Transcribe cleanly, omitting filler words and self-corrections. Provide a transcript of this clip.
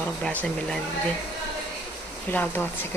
और प्यार से मिला दीजिए। फिलहाल तो अच्छे।